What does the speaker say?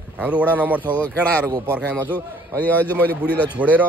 हाम्रो वडा नम्बर 6 को केटाहरूको पर्खाइमा छु। अनि अहिले चाहिँ मैले बुढीलाई छोडेर।